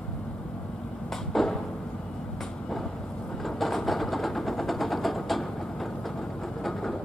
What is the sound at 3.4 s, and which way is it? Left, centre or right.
Vehicle, centre.